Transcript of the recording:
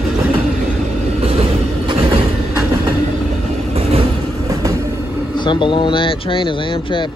Symbol on that train is Amtrak.